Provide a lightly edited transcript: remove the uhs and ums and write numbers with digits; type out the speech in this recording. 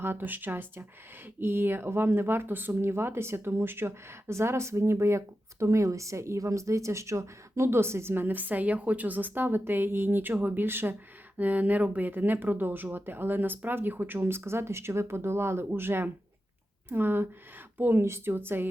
Багато щастя. І вам не варто сумніватися, тому що зараз ви ніби як втомилися, і вам здається, що ну досить з мене все, я хочу заставити і нічого більше не робити, не продовжувати. Але насправді хочу вам сказати, що ви подолали уже повністю цей.